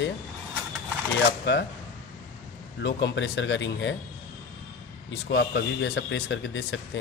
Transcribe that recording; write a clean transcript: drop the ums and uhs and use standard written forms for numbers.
ये आपका लो कंप्रेसर का रिंग है, इसको आप कभी भी ऐसा प्रेस करके देख सकते।